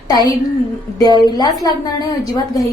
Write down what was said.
Time द्यायलाच लागणार नाही, अजिबात घाई.